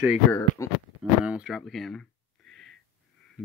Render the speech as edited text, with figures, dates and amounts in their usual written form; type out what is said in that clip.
Shaker. Oh, I almost dropped the camera.